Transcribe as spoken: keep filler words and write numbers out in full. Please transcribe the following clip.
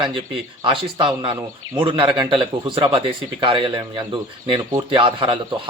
అని చెప్పి ఆశిస్తా ఉన్నాను. మూడున్నర గంటలకు హుజురాబాద్ ఏసీపీ కార్యాలయం యందు నేను పూర్తి ఆధారాలతో.